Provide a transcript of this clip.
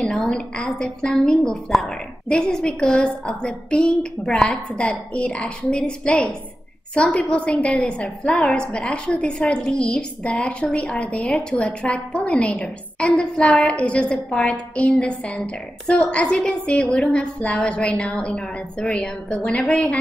Known as the flamingo flower. This is because of the pink bracts that it actually displays. Some people think that these are flowers, but actually these are leaves that actually are there to attract pollinators. And the flower is just the part in the center. So as you can see, we don't have flowers right now in our anthurium, but whenever it